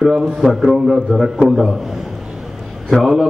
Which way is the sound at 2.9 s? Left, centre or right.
Centre.